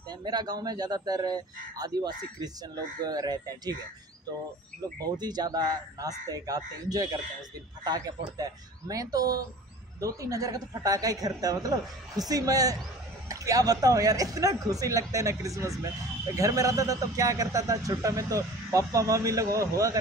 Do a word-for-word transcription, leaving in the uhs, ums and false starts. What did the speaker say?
मेरा गांव में ज़्यादातर आदिवासी क्रिश्चियन लोग रहते हैं, ठीक है। तो लोग बहुत ही ज़्यादा नाचते गाते एंजॉय करते हैं उस दिन, फटाके फोड़ते हैं। मैं तो दो तीन हज़ार का तो फटाका ही खरीदता है, मतलब खुशी में क्या बताऊँ यार, इतना खुशी लगता है ना क्रिसमस में। घर में रहता था तो क्या करता था छोटा में, तो पापा मम्मी लोग हुआ।